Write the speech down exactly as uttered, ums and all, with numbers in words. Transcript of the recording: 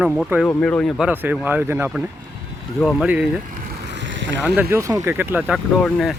મોટો એવો મેળો અહીંયા ભરાશે એવું આયોજન આપણને જોવા મળી રહ્યું છે. અને અંદર જોશું કે કેટલા ચાકડોળ ને.